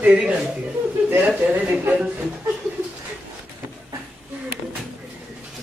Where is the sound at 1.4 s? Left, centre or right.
Right.